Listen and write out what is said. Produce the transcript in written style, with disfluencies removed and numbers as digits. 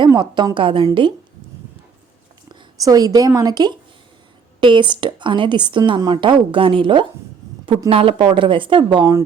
మొత్తం కాదండి. సో ఇదే మనకి టేస్ట్ అనేది ఇస్తుంది అనమాట ఉగ్గానీలో. పుట్నాల పౌడర్ వేస్తే బాగుంటుంది.